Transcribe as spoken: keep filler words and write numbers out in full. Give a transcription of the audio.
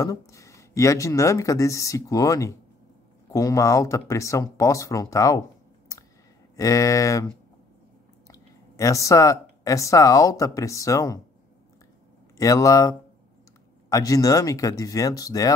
E a dinâmica desse ciclone, com uma alta pressão pós-frontal, é, essa, essa alta pressão, ela, a dinâmica de ventos dela,